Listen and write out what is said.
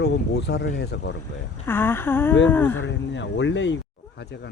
그리고 모사를 해서 걸은 거예요. 아하. 왜 모사를 했느냐? 원래 이거 화재가.